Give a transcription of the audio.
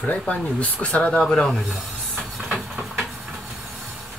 フライパンに薄くサラダ油を塗ります。